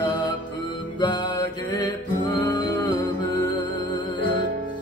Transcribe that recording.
아픔과 기쁨은.